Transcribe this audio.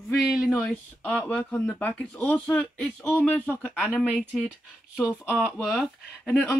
Really nice artwork on the back. It's almost like an animated sort of artwork, and then on